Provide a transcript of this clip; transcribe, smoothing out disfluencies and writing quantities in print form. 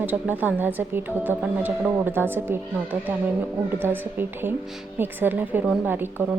माझ्याकडं तांदळाचं पीठ होतं, पण माझ्याकडं उडदाचं पीठ नव्हतं, त्यामुळे मी उडदाचं पीठ हे मिक्सरला फिरवून बारीक करून.